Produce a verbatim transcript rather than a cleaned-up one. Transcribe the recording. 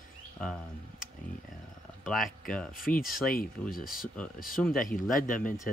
Um, a, a black uh, freed slave. It was ass- uh, assumed that he led them into.